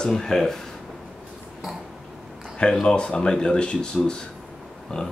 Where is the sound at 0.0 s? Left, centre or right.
Centre.